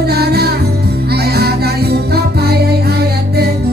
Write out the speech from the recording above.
Ay adayo ka pay ay ayaten.